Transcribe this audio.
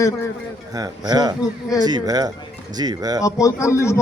হ্যাঁ ভাইয়া, জি ভাইয়া, জি ভাইয়া। 45।